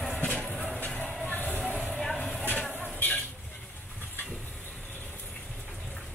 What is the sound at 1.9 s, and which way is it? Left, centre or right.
Vehicle, centre.